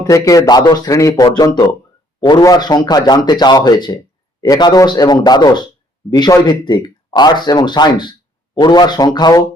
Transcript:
থেকে দ্বাদশ শ্রেণী পর্যন্ত পড়ুয়ার সংখ্যা জানতে চাওয়া হয়েছে। একাদশ এবং দ্বাদশ বিষয়ভিত্তিক আর্টস এবং সায়েন্স পড়ুয়ার সংখ্যাও।